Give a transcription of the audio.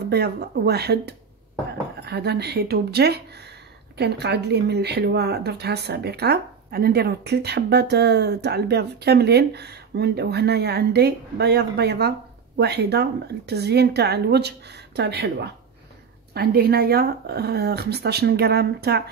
بيض واحد، هذا نحيته بجه، كان قعد لي من الحلوة درتها السابقة. يعني نديرو 3 حبات تاع البيض كاملين، وهنايا عندي بياض بيضة واحدة التزيين تاع الوجه تاع الحلوة. عندي هنايا 15 غرام تاع.